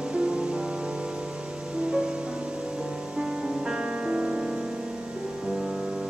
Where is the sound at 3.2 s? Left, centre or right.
Centre.